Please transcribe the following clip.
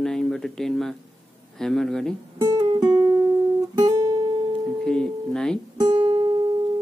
9बाट 10मा hammer गरेँ, फेरि 9।